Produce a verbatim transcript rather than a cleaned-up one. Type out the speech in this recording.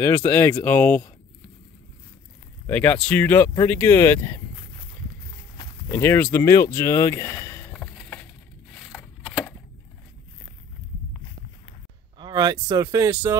There's the exit hole. They got chewed up pretty good. And here's the milk jug. All right, so to finish up,